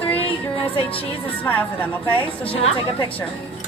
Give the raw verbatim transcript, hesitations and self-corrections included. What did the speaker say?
Three, you're gonna say cheese and smile for them, okay? So she can take a picture.